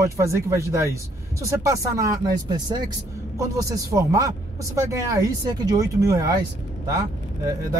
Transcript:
Pode fazer que vai te dar isso? Se você passar na EsPCEx, quando você se formar, você vai ganhar aí cerca de R$ 8 mil, tá?